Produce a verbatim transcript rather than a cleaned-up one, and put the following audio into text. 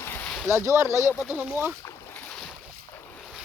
La Juar, layo pa to sa mua.